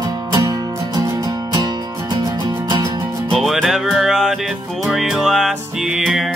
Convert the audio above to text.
But whatever I did for you last year,